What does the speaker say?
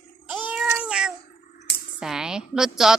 อันนี้รถยัง สายรถจอ